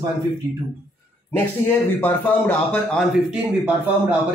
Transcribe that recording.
152. Next here we performed on 15 we performed.